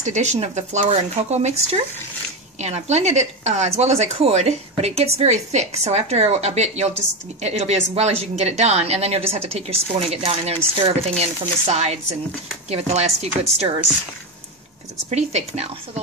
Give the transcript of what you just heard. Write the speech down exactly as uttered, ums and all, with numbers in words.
Addition of the flour and cocoa mixture, and I blended it uh, as well as I could, but it gets very thick, so after a bit you'll just, it'll be as well as you can get it done, and then you'll just have to take your spoon and get down in there and stir everything in from the sides and give it the last few good stirs, because it's pretty thick now. So the